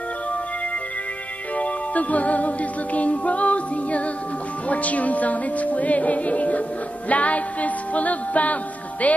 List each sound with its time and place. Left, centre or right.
1.6 s music: left